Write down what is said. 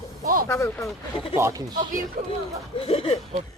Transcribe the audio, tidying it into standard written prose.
O! Paweł, Paweł. O fucking O wilku.